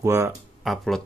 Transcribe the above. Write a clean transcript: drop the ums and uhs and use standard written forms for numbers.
Gue upload.